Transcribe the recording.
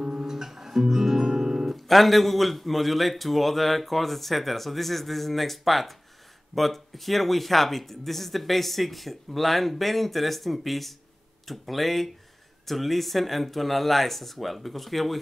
And then we will modulate to other chords, etc. So this is the next part. But here we have it. This is the basic line, very interesting piece to play, to listen, and to analyze as well, because here we